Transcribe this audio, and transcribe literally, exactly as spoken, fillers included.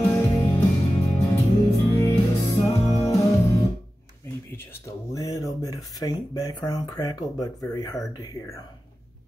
Give me a sign. Maybe just a little bit of faint background crackle, but very hard to hear.